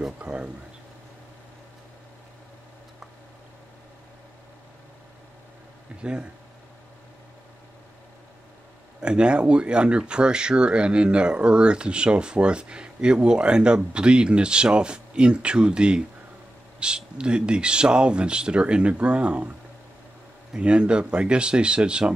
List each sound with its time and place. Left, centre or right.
0.2 s a sound: right
9.0 s speech: centre
20.5 s speech: right